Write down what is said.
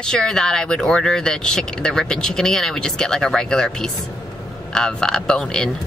Sure that I would order the Rippin' Chicken again. I would just get like a regular piece of bone-in.